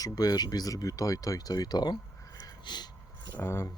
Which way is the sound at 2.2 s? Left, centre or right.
Left.